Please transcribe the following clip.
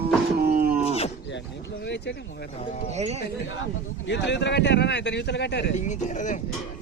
యువతలు కట్టారా? ఇతను యువతలు కట్టారు.